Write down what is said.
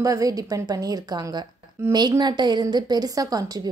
ரொம்பவே டிபெண்ட் பண்ணி இருக்காங்க. மேக்னாட்ட இருந்து பெருசாக கான்ட்ரிபியூட்.